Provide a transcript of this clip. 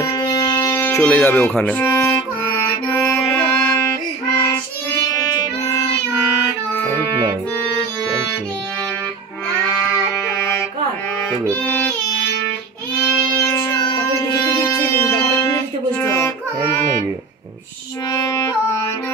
চলে যাবে ওখানে। প্যান্ট নাই, প্যান্ট নেই। প্যান্ট নেই।